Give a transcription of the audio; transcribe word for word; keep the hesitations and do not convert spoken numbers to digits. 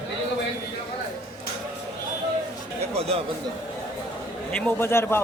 એકસો દસ પંદર. લીંબુ બજાર ભાવ.